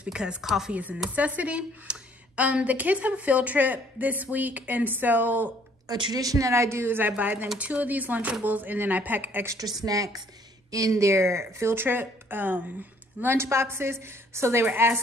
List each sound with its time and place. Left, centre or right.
0.0 s a woman's voice: centre
0.7 s a woman's voice: right
5.9 s a woman's voice: right
9.8 s speech: right
10.7 s speech: right
13.2 s speech: right
14.7 s a woman's voice: right